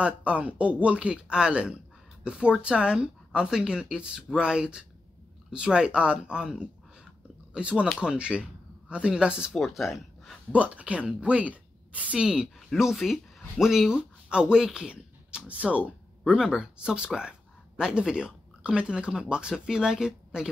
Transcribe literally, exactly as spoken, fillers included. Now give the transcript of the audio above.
At um oh, Whole Cake Island. The fourth time, I'm thinking it's right, it's right on, on it's one a country. I think that's his fourth time. But I can't wait to see Luffy when he awaken. So remember, subscribe, like the video, comment in the comment box if you feel like it. Thank you.